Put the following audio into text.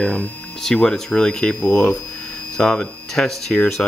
See what it's really capable of. So I have a test here, so